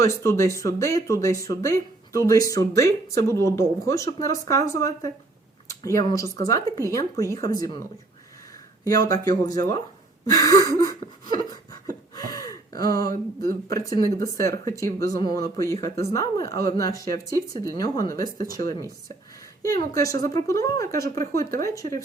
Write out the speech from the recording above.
Щось туди-сюди, туди-сюди, туди-сюди. Це було довго, щоб не розказувати. Я вам можу сказати, клієнт поїхав зі мною. Я отак його взяла. Працівник ДСР хотів, безумовно, поїхати з нами, але в нашій автівці для нього не вистачило місця. Я йому, конечно, запропонувала, кажу: "Приходьте ввечері".